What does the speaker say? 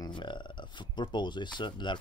purposes that are